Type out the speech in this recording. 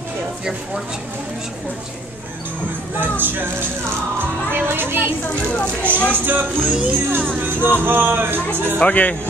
Your fortune. Here's your fortune. Hey, look at me. She stuck with you through the hard times. Okay.